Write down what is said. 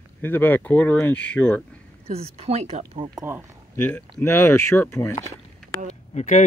He's about a quarter inch short. Because his point got broke off. Yeah, now they're short points. Okay,